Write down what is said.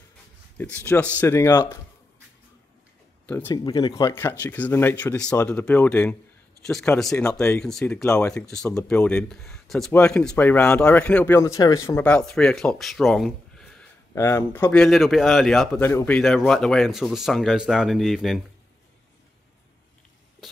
It's just sitting up. Don't think we're going to quite catch it because of the nature of this side of the building. It's just kind of sitting up there. You can see the glow, I think, just on the building. So it's working its way round. I reckon it'll be on the terrace from about 3 o'clock strong. Probably a little bit earlier, but then it will be there right the way until the sun goes down in the evening.